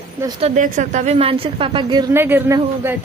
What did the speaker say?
दोस्तों देख सकते हो अभी मानसिक पापा गिरने गिरने हो गए।